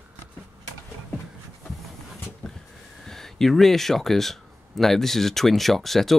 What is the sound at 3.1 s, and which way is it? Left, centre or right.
Speech, centre.